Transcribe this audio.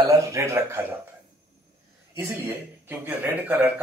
Colour red रखा जाता है, इसलिए क्योंकि रेड कलर।